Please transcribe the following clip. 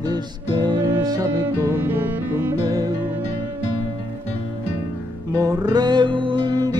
Quen sabe como comeu. Morreu un.